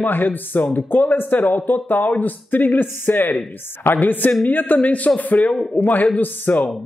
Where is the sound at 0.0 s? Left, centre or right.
Left.